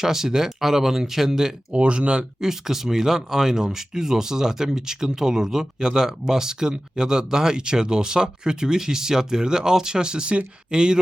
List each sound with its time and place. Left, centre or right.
0.0 s speech: centre
1.7 s speech: right
2.5 s speech: centre